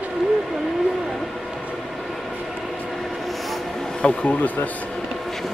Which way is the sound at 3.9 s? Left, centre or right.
Left.